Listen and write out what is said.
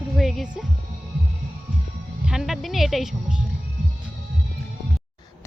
শুরু হয়ে গেছে। ঠান্ডার দিনে এটাই সমস্যা।